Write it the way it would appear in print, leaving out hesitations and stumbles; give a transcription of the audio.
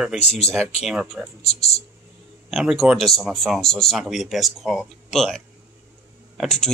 Everybody seems to have camera preferences. Now, I'm recording this on my phone, so it's not going to be the best quality, but after 2